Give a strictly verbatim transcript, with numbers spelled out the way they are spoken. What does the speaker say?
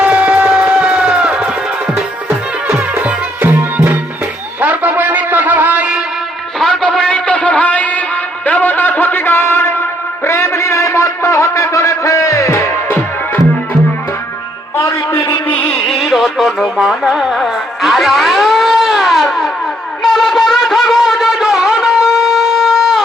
স্বর্গপুরী নৃত্য সভাই, স্বর্গপুরী নৃত্য সভাই দেবতা সখীগণ প্রেম লীলায় মত্ত হতে চলেছে। আর রতন মালা আর মালা পরে।